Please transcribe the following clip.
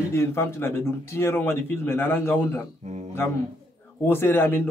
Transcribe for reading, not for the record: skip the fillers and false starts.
Yiɗi en famtina ɓe ɗum Tignère on waɗi filme, nana Ngawndal. Ngam hooseere amin ɗo.